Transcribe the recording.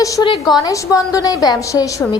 গণেশ বন্দনায় ব্যবসায়ী সমিতি।